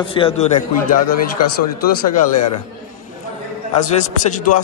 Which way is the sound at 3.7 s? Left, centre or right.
Left.